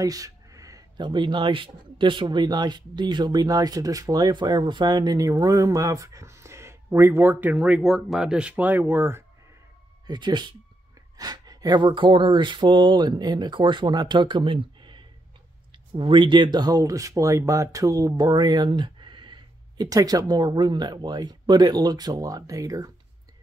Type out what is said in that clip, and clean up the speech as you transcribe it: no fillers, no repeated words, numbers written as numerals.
Nice. They'll be nice. This will be nice. These will be nice to display if I ever find any room. I've reworked and reworked my display where it's just every corner is full. And of course, when I took them and redid the whole display by tool brand, it takes up more room that way, but it looks a lot neater.